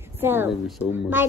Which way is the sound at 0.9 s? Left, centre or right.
Centre.